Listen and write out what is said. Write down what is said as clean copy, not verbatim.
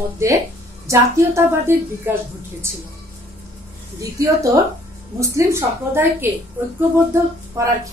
মধ্যে জাতীয়তাবাদের বিকাশ ঘটিয়েছিল। দ্বিতীয়ত, মুসলিম সম্প্রদায়কে ঐক্যবদ্ধ করার।